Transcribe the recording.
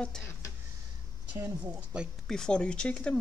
10 volt. Like before you check them.